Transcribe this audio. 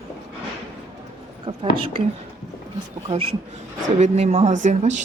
Кафешки. Зараз покажу. Це видний магазин, бачите?